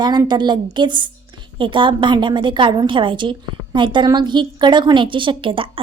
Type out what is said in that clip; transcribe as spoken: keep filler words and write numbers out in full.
त्यानंतर लगेच एका भांड्यामध्ये काढून ठेवायची, नाहीतर मग ही कडक होण्याची शक्यता.